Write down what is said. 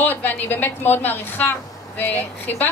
ואני באמת מאוד מעריכה וחיבקתי.